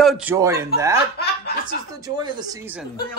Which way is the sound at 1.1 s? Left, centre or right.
Left.